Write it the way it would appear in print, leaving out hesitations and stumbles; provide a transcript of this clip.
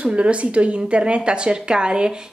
Sul loro sito internet a cercare.